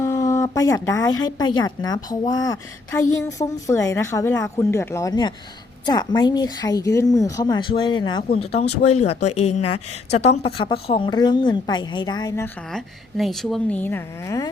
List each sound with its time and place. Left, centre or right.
0.0 s a woman's voice: centre
12.7 s a woman's voice: centre